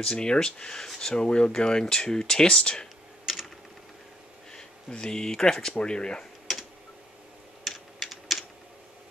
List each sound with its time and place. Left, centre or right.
0.0 s speech: left
3.3 s typing: centre
4.5 s a sound: centre
4.9 s speech: centre
7.6 s typing: centre